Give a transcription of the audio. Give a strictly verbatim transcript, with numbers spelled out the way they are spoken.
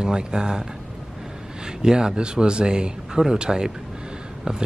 Like that. Yeah, this was a prototype of the